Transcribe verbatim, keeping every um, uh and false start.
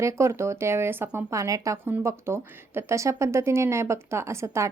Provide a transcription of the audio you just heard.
करतो त्यावेळेस आपण पाण्यात टाकून बघतो, तर तशा पद्धतीने नाही बघता असं ताट.